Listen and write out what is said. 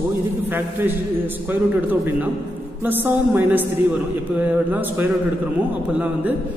இதுக்கு factorisation square root எடுத்தோம் அப்படின்னா plus R minus 3 வரும். எப்போ எல்லாம் ஸ்கொயர் ரூட் எடுக்கிறோமோ அப்போல்லாம் வந்து.